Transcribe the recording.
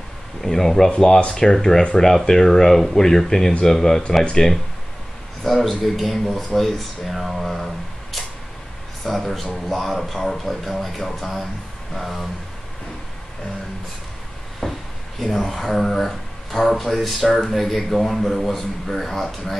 Rough loss, character effort out there. What are your opinions of tonight's game? I thought it was a good game both ways. I thought there was a lot of power play, penalty kill time, and our power play is starting to get going, but it wasn't very hot tonight.